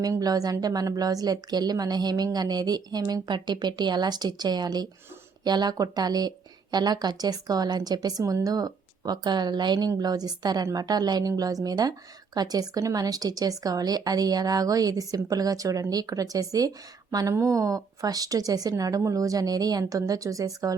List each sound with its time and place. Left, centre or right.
0.0 s a woman's voice: right